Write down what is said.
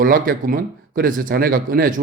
몰랐겠구먼. 그래서 자네가 꺼내주.